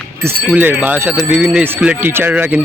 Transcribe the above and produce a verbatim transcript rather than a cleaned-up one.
স্কুলের, বারাসাতের বিভিন্ন স্কুলের টিচাররা কিন্তু।